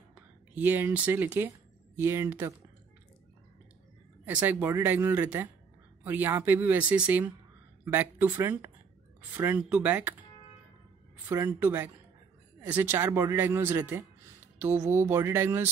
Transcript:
ये एंड से लेके ये एंड तक ऐसा एक बॉडी डायगोनल रहता है। और यहाँ पे भी वैसे same back to front, front to back, front to back, ऐसे चार बॉडी डायगोनल्स रहते हैं। तो वो बॉडी डायगोनल्स।